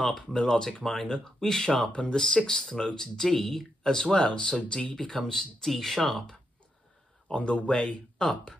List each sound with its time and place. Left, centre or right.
0.0 s speech: centre
3.9 s speech: centre
4.9 s speech: centre
7.2 s speech: left